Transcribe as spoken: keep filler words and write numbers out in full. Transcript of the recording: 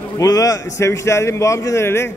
Burada Sevinçlerli bu amca nereli?